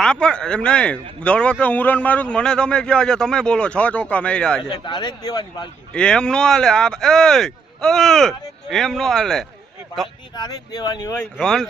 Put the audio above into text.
આ પણ એમ નહીં, દર વખતે હું રન મારું તો મને તમે કહો, આજે તમે બોલો, છ ચોક્કા માર્યા આજે. તારે જ દેવાની પાલટી. એમ નો હાલે આ, એ એમ નો હાલે. પાલટી તારે જ દેવાની હોય. રન.